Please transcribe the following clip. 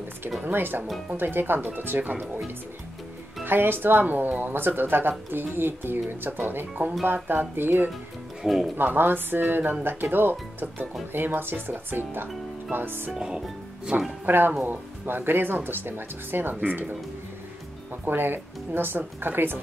ですけど、上手い人はもう本当に低感度と中感度が多いですね。早い人はもう、まあ、ちょっと疑っていいっていう、ちょっとね、コンバーターっていう、まあ、マウスなんだけど、ちょっとこのエイムアシストがついたマウス。まあ、これはもう、まあ、グレーゾーンとしてまあ一応不正なんですけど、まあ、これの確率も。